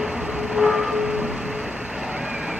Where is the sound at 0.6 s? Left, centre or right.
Centre.